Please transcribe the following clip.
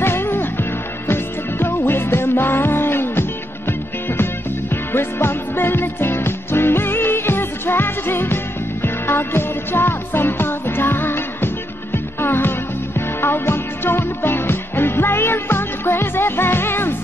Thing first to go is their mind. Responsibility to me is a tragedy. I'll get a job some other time. I want to join the band and play in front of crazy fans.